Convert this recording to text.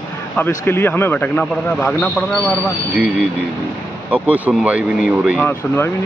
अब इसके लिए हमें भटकना पड़ रहा है, भागना पड़ रहा है बार बार। जी जी जी जी। और कोई सुनवाई भी नहीं हो रही है। हाँ, सुनवाई भी नहीं।